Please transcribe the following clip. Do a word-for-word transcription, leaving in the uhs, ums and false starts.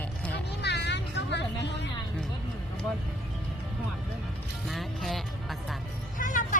แคะ อันนี้ม้าเข้ามา แต่แม่ห้องยางเบิดมือกับบอหอดด้วย ม้าแคะปราสาท ถ้าเราไป